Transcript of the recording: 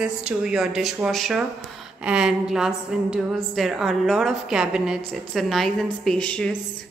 To your dishwasher and glass windows. There are a lot of cabinets. It's a nice and spacious.